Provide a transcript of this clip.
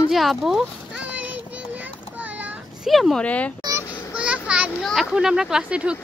Andiamo? Sì, amore. এখন আমরা ক্লাসে ঢুকছি।